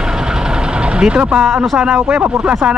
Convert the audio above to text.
Dito na pa, ano sana ako kuya, papurtla sana.